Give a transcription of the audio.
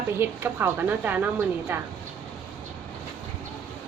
ไปเฮ็ดกับข้าวกันเนาะจ้าเนาะมื้อนี้จ้า